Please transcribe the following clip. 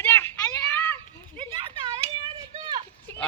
અલ્યા, તારે લેવાનું હતું.